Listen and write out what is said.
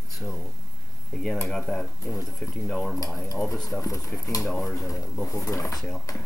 So again, I got that. It was a $15 buy. All this stuff was $15 at a local garage sale.